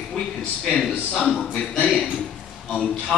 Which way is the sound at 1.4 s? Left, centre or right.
Centre.